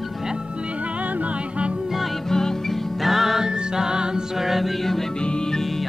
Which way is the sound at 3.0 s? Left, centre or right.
Centre.